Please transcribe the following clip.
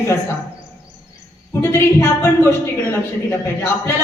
कसा? कुठेतरी ह्या पण गोष्टीकडे लक्ष दिलं पाहिजे आपल्याला.